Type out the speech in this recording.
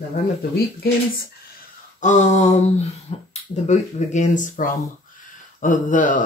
November, the week begins. The week begins from the